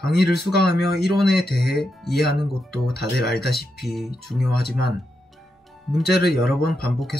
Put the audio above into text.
강의를 수강하며 이론에 대해 이해하는 것도 다들 알다시피 중요하지만 문제를 여러 번 반복해서.